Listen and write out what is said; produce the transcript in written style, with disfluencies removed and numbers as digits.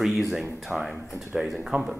Freezing time in today's incumbents.